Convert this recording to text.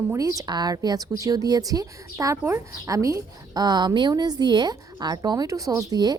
মরিচ আর পেঁয়াজ কুচিও দিয়েছি। তারপর আমি মেয়োনিজ দিয়ে আর টমেটো সস দিয়ে।